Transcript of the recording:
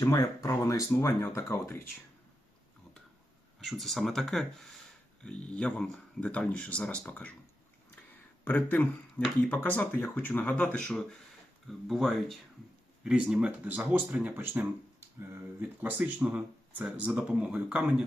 Чи має право на існування отака от річ? От. А що це саме таке, я вам детальніше зараз покажу. Перед тим, як її показати, я хочу нагадати, що бувають різні методи загострення. Почнемо від класичного, це за допомогою каменя.